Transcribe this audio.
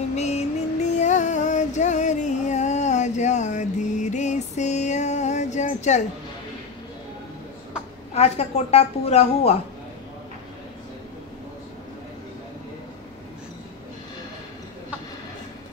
में निंदिया जा रे आजा, धीरे से आजा। चल आज का कोटा पूरा हुआ।